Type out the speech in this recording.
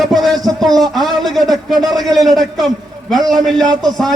പ്രദേശത്തുള്ള ആളുകളുടെ കിണറുകളിലടക്കം വെള്ളമില്ലാത്ത.